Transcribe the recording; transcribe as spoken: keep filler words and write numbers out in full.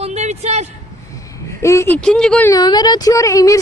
Onda biter. E, ikinci golünü Ömer atıyor. Emir.